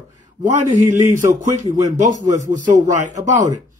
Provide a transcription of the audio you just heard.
Why did he leave so quickly when both of us were so right about it?